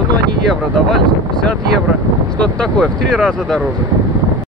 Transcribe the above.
Ну, они евро давали, 150 евро, что-то такое, в 3 раза дороже.